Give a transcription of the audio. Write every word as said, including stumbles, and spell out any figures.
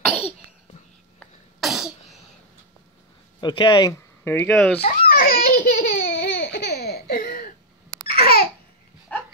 Okay, here he goes.